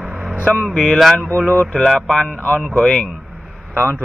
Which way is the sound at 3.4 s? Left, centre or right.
Centre.